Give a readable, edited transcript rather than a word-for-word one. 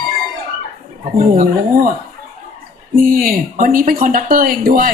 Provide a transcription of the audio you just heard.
โอ้โห นี่ วันนี้เป็น conductor เองด้วย